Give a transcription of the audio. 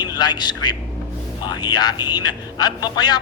Like script. Mahiyain at mapayapa.